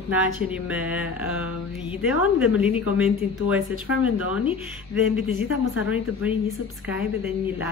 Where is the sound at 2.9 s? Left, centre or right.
Centre.